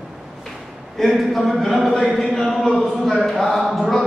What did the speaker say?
એ રીતે તમે ઘણા બધા ઇથિનના અણુ લો તો શું થાય? આ આમ જોડાતા.